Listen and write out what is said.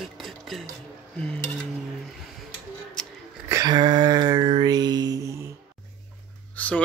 Curry. So.